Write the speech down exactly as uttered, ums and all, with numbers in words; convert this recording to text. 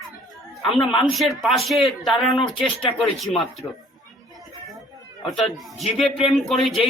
আমরা মানুষের পাশে দাঁড়ানোর চেষ্টা করেছি মাত্র। অর্থাৎ জীবে প্রেম করে যেই।